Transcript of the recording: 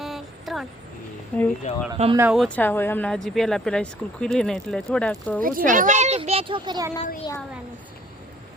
ત્રણ. એવું? હમણાં ઓછા હોય, હમણાં હજી પહેલાં પહેલાં સ્કૂલ ખુલી ને એટલે થોડાક ઓછા. બે છોકરીઓ નવી આવવાની.